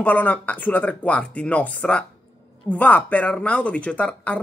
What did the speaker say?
Pallone sulla tre quarti nostra, va per Arnautovic.